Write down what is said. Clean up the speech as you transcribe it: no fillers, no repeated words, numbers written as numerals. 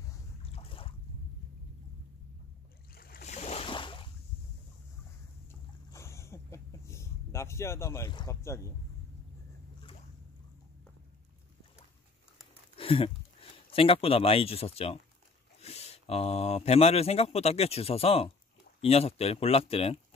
낚시하다 말고 갑자기. 생각보다 많이 주웠죠. 배말을 생각보다 꽤 주워서 이 녀석들, 볼락들은.